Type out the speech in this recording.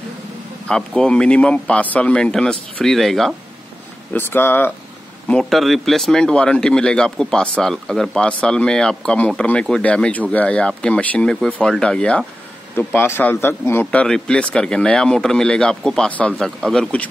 आपको मिनिमम 5 साल maintenance free रहेगा। इसका motor replacement warranty मिलेगा आपको 5 साल। अगर 5 साल में आपका मोटर में कोई डैमेज हो गया या आपके मशीन में कोई फॉल्ट आ गया तो 5 साल तक मोटर रिप्लेस करके नया मोटर मिलेगा आपको 5 साल तक। अगर कुछ